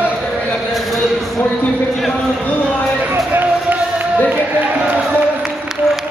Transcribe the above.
Up there, 42-51 on the blue line. They get that.